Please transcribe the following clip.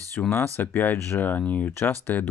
У нас, опять же, они частые.